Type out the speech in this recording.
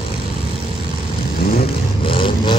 (no speech)